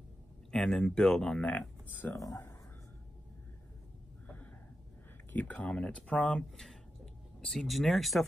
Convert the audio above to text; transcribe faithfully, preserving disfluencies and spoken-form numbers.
And then build on that. So keep calm in its prom. See, generic stuff.